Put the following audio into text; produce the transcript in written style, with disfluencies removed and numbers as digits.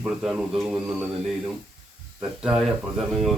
പ്പെടുത്താൻ ഉതകുമെന്നുള്ള നിലയിലും തെറ്റായ പ്രചരണങ്ങൾ.